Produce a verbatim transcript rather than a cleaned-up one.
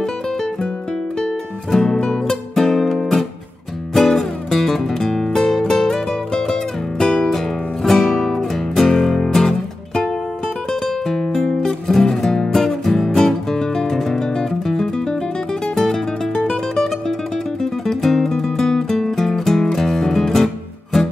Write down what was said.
(no speech)